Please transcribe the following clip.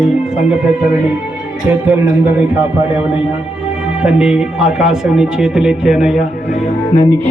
సంఘ పెద్దలని అందరినీ కాపాడేవనైనా తండ్రి. ఆకాశాన్ని చేతులెత్తానయ్యా, నన్ను.